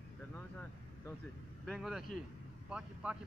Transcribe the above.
Pero no necesariamente. Entonces, vengo de aquí, paqui, paqui.